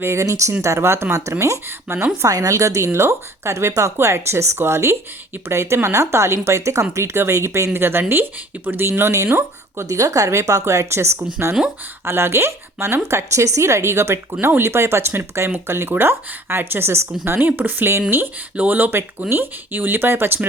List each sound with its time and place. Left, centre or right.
0.0 s speech: right
0.6 s speech: right
1.1 s speech: right
2.2 s speech: right
8.9 s speech: right
9.8 s speech: right
18.5 s speech: right